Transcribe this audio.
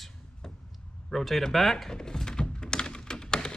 Rotate it back.